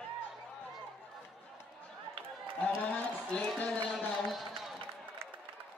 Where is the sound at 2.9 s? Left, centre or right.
Centre.